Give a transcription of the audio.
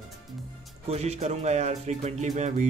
कोशिश करूँगा यार फ्रीक्वेंटली मैं।